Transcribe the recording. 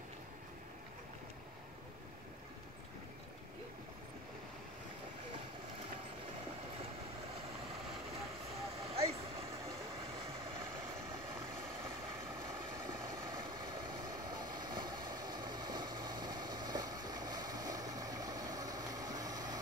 Ice.